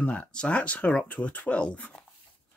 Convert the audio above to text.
That. So that's her up to a 12.